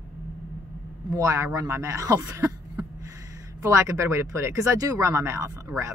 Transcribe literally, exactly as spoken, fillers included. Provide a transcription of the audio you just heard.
why I run my mouth, for lack of a better way to put it, 'cause I do run my mouth, rather.